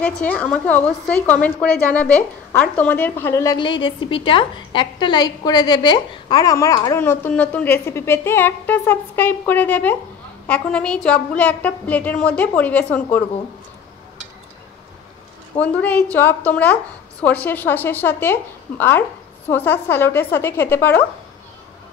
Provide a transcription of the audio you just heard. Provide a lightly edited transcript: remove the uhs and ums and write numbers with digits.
লেগেছে আমাকে অবশ্যই কমেন্ট করে জানাবে। আর তোমাদের ভালো লাগলে এই রেসিপিটা একটা লাইক করে দেবে, আর আমার আরও নতুন নতুন রেসিপি পেতে একটা সাবস্ক্রাইব করে দেবে। এখন আমি এই চপগুলো একটা প্লেটের মধ্যে পরিবেশন করব। বন্ধুরা, এই চপ তোমরা সর্ষের সসের সাথে আর শসার স্যালাডের সাথে খেতে পারো।